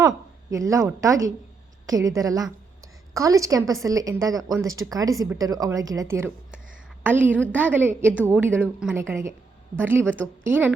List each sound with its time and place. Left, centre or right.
0.5 s a woman's voice: centre